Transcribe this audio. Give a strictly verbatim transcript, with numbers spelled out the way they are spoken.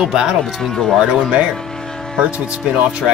Battle between Gerardo and Mayer. Hertz would spin off track.